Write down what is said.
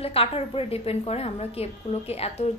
কাটার উপরে ডিপেন্ড করে আমরা কেকগুলোকে এত।